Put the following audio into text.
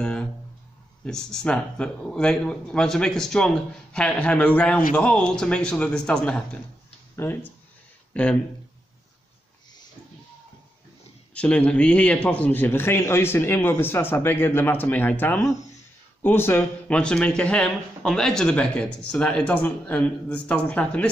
it's snapped. But one should make a strong hem around the hole to make sure that this doesn't happen. Right? Also, one should make a hem on the edge of the beged so that it doesn't this doesn't snap in this.